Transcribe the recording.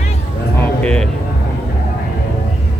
โอเค